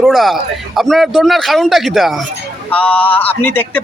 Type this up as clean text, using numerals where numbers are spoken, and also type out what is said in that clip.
অরোরা, আপনার ধর্নার কারণটা কিতা? আপনি দেখতে।